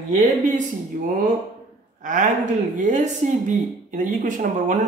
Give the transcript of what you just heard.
ஏபிசியும் angle ACP, இதை equation number 1.